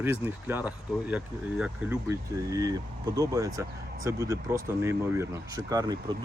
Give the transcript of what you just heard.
Різних клярах, хто як любить і подобається, це буде просто неймовірно. Шикарний продукт.